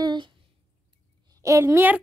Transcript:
El miércoles.